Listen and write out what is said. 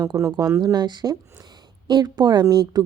কোনো গন্ধ না আসে। এরপর আমি একটু